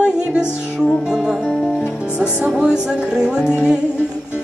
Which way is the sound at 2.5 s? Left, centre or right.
Centre.